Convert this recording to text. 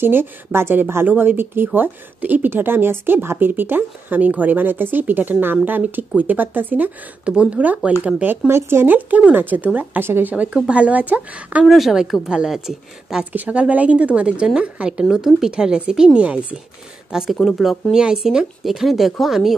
কিনে বাজারে ভালোভাবে বিক্রি হয়। তো এই পিঠাটা আমি আজকে ভাপের পিঠা আমি ঘরে বানাইতেছি। এই পিঠাটার নামটা আমি ঠিক কইতে পারতাছি না। তো বন্ধুরা, welcome back my channel. কেমন আছো তোমরা? আশা করি সবাই খুব ভালো আছো, আমরাও সবাই খুব ভালো আছি। তো আজকে সকালবেলায় কিন্তু তোমাদের জন্য আরেকটা নতুন পিঠার রেসিপি নিয়ে আইছি। তো আজকে কোনো ব্লগ নিয়ে আইছি না। এখানে দেখো আমি